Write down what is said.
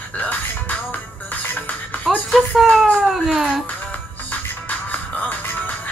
Oh, Jisung!